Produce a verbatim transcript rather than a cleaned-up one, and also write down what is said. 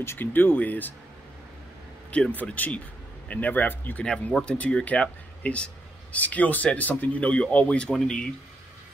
What you can do is get him for the cheap and never have, you can have him worked into your cap. His skill set is something you know you're always going to need.